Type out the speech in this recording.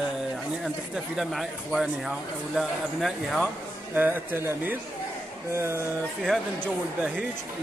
يعني أن تحتفل مع إخوانها أو أبنائها التلاميذ في هذا الجو البهيج.